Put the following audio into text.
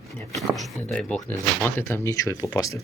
Як то кажуть, не дай Бог не зламати там нічого і попасти.